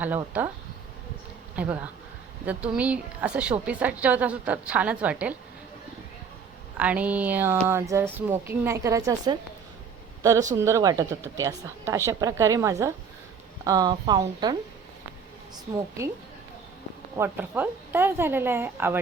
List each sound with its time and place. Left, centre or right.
0.3 s a woman's voice: centre
1.5 s a woman's voice: centre
6.7 s a woman's voice: centre
10.5 s a woman's voice: centre
17.2 s a woman's voice: centre